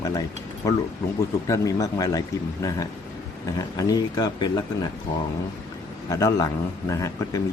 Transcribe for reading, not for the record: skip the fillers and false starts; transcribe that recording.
อะไร เพราะหลวงปู่ศุขท่านมีมากมายหลายพิมพ์นะฮะ อันนี้ก็เป็นลักษณะของ ด้านหลังนะฮะก็จะมี